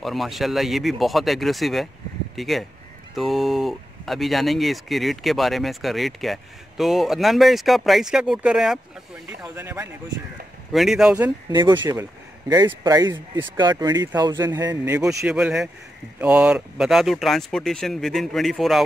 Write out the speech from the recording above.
और माशाल्लाह ये भी बहुत एग्रेसिव है, ठीक है। तो अभी जानेंगे इसके रेट के बारे में, इसका रेट क्या है। तो अदनान भाई इसका प्राइस क्या कोट कर रहे हैं आप? 20,000 है भाई, negotiable. 20,000 negotiable. Guys price इसका 20,000 है, नेगोशिएबल है। और बता दूं transportation with in 24 hours.